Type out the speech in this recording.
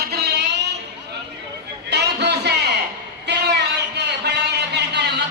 தைப்பூச திருவிழாவிற்கு பல்லாயிரக்கணக்கான.